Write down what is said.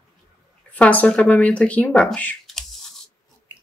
Faço o acabamento aqui embaixo.